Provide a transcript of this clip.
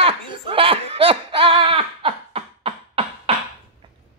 Beautiful.